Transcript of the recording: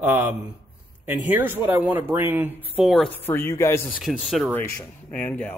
And here's what I want to bring forth for you guys' consideration and gals.